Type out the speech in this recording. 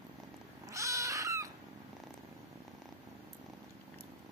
(no speech)